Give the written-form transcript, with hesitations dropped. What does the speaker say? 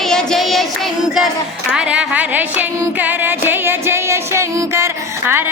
Jaya Shankar Hara Hara Shankara Jaya Jaya Shankar Hara.